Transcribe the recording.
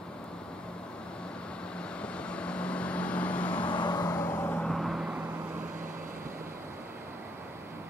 (no speech)